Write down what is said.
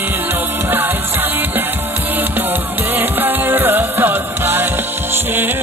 ลมหายใจและมีพรุ่งนี้ให้เริ่มต้นใหม่ชี